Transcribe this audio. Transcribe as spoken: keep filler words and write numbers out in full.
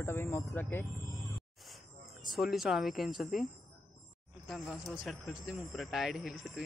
ପାଇଁ ମଥୁରା କେକ୍, ସୋଲି ଚଣା ବି କିଣିଛନ୍ତି। ତାଙ୍କ ସବୁ ସେଟ୍ ଖେଳୁଛନ୍ତି। ମୁଁ ପୁରା ଟାୟାର୍ଡ଼ ହେଇଲି ସେଥିପାଇଁ।